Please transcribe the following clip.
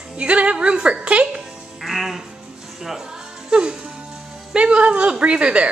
You gonna have room for cake? No. Maybe we'll have a little breather there.